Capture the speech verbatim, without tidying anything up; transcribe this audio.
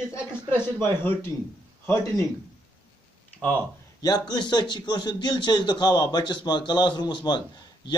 Is expressed by hurting, heartening. آ یا کٲنٛسہِ سۭتۍ چھِ کٲنٛسہِ ہُنٛد دِل چھِ أسۍ دُکھاوان بَچَس منٛز، کلاس روٗمَس منٛز۔